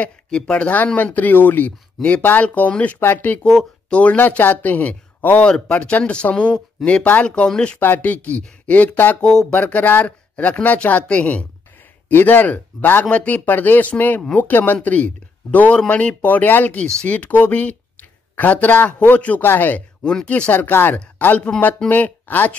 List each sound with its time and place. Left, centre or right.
0.0 s speech: centre; by 1.7 s left
2.0 s speech: centre
7.8 s speech: left
9.2 s speech: centre
9.6 s speech: left
12.1 s speech: left
16.8 s speech: centre
17.1 s speech: left
20.0 s speech: centre
20.5 s speech: left